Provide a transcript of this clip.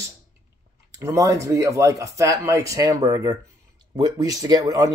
Reminds me of like a Fat Mike's hamburger we used to get with onion.